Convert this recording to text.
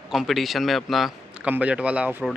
Competition में अपना कम budget वाला ऑफ रोड।